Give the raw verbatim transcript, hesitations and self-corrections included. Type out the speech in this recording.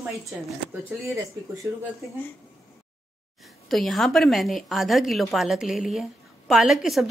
My channel. तो चलिए recipe को शुरू करते हैं। तो यहाँ पर मैंने आधा किलो पालक ले लिया है। पालक की सब्जी।